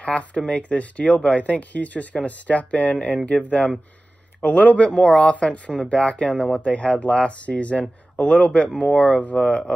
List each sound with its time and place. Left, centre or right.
0.0 s speech: left